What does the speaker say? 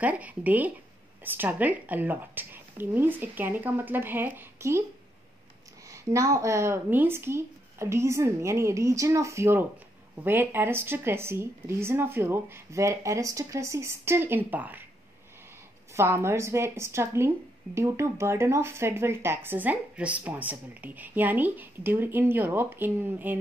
They struggled a lot. Means कहने का मतलब है कि now means कि reason यानी region of Europe where aristocracy, region of Europe where aristocracy still in power, farmers were struggling due to burden of federal taxes and responsibility. यानी in Europe, in